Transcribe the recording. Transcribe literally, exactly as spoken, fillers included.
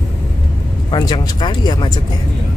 Panjang sekali ya macetnya. Iya.